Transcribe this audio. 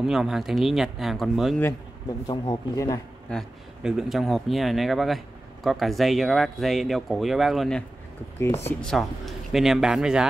Ống nhòm hàng thanh lý Nhật, hàng còn mới nguyên, đựng trong hộp như thế này. Đây, được đựng trong hộp như này này các bác ơi. Có cả dây cho các bác, dây đeo cổ cho các bác luôn nha. Cực kỳ xịn sò. Bên em bán với giá.